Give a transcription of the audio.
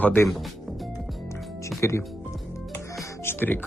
Годин. 4. 4К.